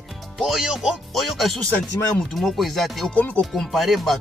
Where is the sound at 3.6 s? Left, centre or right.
Centre.